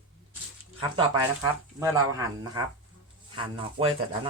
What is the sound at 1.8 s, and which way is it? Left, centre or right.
Speech, centre.